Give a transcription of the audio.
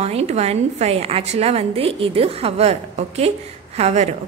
0.15. ஆக்சுவலாக வந்து இது hour. Okay, hour.